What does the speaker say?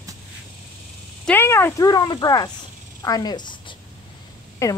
Dang it, I threw it on the grass. I missed.